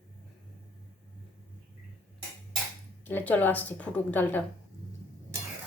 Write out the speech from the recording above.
তাহলে চলো আসছি, ফুটুক ডালটা।